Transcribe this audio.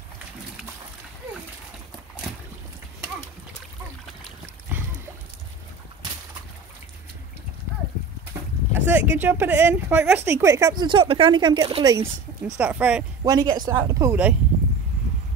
That's it, good job, put it in. Right, Rusty, quick, up to the top. McCartney, come get the balloons and start throwing. When he gets out of the pool, though.